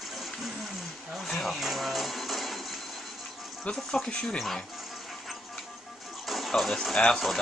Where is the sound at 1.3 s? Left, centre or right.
Centre.